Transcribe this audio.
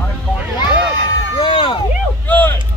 Yeah. Good.